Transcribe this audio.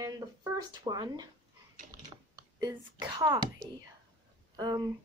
And the first one is Kai.